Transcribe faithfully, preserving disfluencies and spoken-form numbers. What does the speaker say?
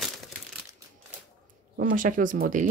Vou mostrar aqui os modelinhos.